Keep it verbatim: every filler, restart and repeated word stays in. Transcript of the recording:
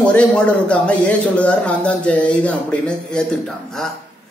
ஒரே மர்டர் இருக்காங்க. ஏ சொல்லுதாரு நான் தான் செய்தேன் அப்படின்னு ஏற்றுக்கிட்டாங்க.